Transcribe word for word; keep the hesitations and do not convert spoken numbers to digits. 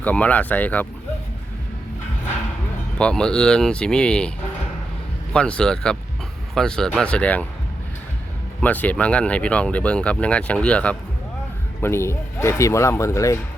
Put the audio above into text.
กับมาลาไซครับ เพราะมื้ออื่นสิมี คอนเสิร์ตครับคอนเสิร์ตมาแสดง มาเสพมางานให้พี่น้องได้เบิ่งครับในงานแข่งเรือครับ มื้อนี้เวทีหมอลำเพิ่นก็เลย